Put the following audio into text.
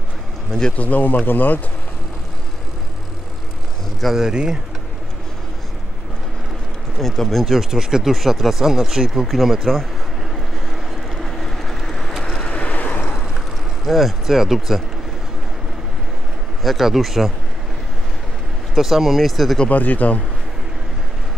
Będzie to znowu McDonald's z galerii. I to będzie już troszkę dłuższa trasa na 3,5 km. Co ja dupcę. Jaka dłuższa? W to samo miejsce, tylko bardziej tam.